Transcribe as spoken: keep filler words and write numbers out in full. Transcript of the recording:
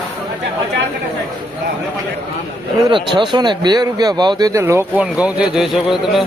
મિત્રો, છસો ને બે રૂપિયા ભાવ થયો છે. લોકવન ઘઉં છે, જોઈ શકો છો તમે.